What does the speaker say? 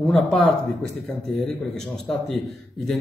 Una parte di questi cantieri, quelli che sono stati